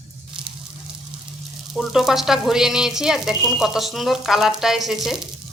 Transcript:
উল্টো পাশটা ঘুরিয়ে নিয়েছি আর দেখুন কত সুন্দর কালারটা এসেছে।